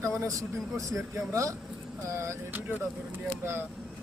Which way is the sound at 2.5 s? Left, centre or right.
Right.